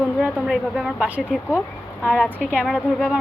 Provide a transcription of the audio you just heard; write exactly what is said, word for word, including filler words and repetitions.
বন্ধুরা, তোমরা এইভাবে আমার পাশে থেকো। আর আজকে ক্যামেরা ধরবে আমার।